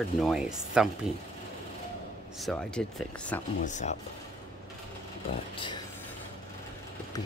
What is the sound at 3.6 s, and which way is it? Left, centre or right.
Speech, left.